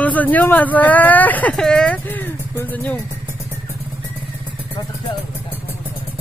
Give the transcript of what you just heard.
Full senyum, Mas. Full senyum.